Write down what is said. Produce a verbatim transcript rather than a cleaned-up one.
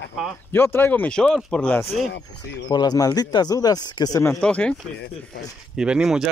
Yo traigo mi short por las, por las malditas dudas que se me antoje. Y venimos ya.